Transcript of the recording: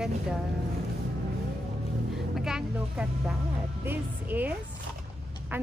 Ganda. Magkano? Look at that. This is